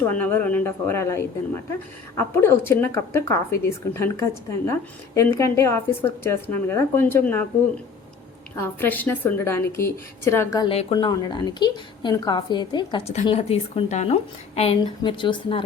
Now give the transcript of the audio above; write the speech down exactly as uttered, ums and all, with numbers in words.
One hour one and half hour అలా అయ్యిద్ది అనమాట. అప్పుడు ఒక చిన్న కప్తో కాఫీ తీసుకుంటాను ఖచ్చితంగా. ఎందుకంటే ఆఫీస్ వర్క్ చేస్తున్నాను కదా, కొంచెం నాకు ఫ్రెష్నెస్ ఉండడానికి, చిరాగ్గా లేకుండా ఉండడానికి నేను కాఫీ అయితే ఖచ్చితంగా తీసుకుంటాను. అండ్ మీరు చూస్తున్నారు.